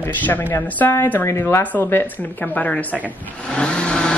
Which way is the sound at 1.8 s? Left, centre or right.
Left.